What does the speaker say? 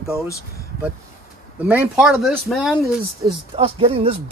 Goes. But the main part of this, man, is us getting this.